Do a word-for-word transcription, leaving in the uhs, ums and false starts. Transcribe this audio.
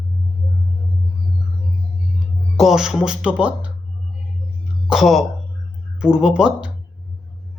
ক সমস্ত পদ, খ পূর্বপদ।